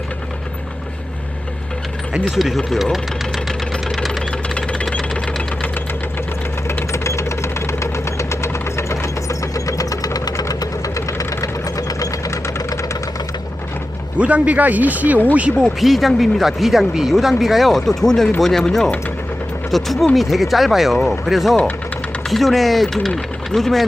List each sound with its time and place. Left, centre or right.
2.3 s speech: centre
3.9 s engine knocking: centre
4.4 s engine knocking: left
6.9 s engine knocking: left
10.9 s engine knocking: left
12.3 s engine: left
14.2 s speech: right
15.6 s speech: centre
19.7 s speech: centre